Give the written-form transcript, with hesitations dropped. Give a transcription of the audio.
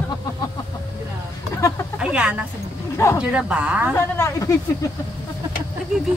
Ayan, nasa video na ba? Sana na.